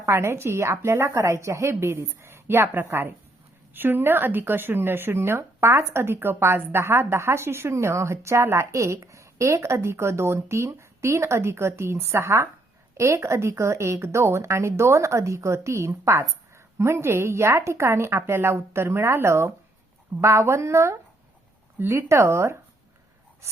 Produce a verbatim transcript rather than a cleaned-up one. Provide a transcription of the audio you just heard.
पाण्याची आपल्याला करायची आहे बेरीज. या प्रकारे शून्य अधिक शून्य शून्य, पाच अधिक पाच दहा, दहाशी शून्य हच्चाला एक, एक अधिक दोन तीन, तीन अधिक तीन सहा, एक अधिक एक दोन आणि दोन अधिक तीन पाच. म्हणजे या ठिकाणी आपल्याला उत्तर मिळालं बावन्न लिटर.